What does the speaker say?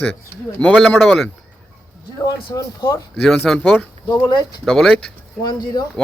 Mobile নাম্বারটা বলেন। 0174 0174 88 88 10।